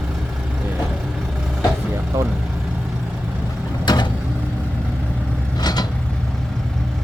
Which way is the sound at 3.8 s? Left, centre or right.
Left.